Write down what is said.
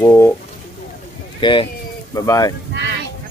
Okay, bye-bye.